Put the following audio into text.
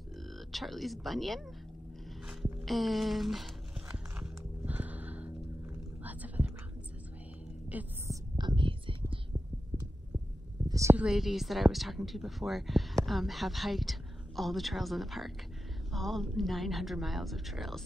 Charlie's Bunion and lots of other mountains this way. It's amazing. The two ladies that I was talking to before have hiked all the trails in the park, all 900 miles of trails.